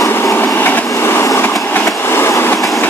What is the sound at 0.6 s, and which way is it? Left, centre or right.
Train, left.